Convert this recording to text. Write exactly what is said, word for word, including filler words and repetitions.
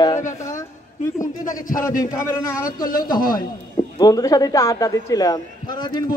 বেটা তুই কোনটি তাকে সারাদিন ক্যামেরা না আড়াত করলেও তো হয়। বন্ধুদের সাথে একটু আড্ডা দিচ্ছিলাম। সারাদিন।